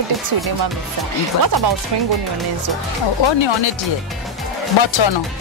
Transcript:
De to ne ma me sa. What about spring onion ne nso? Onion ne deɛ, bɔtɔ no.